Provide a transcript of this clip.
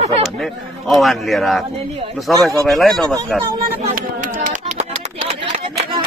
भन्ने आह्वान लिएर आएको। ल सबैलाई नमस्कार।